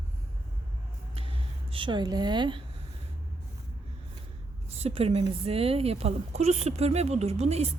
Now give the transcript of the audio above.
Şöyle süpürmemizi yapalım. Kuru süpürme budur. Bunu